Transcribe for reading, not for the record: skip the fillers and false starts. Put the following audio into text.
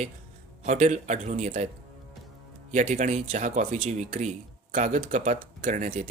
Hotel आढळून येत आहेत. या ठिकाणी चहा कॉफीची विक्री कागद कपात करण्यात येते.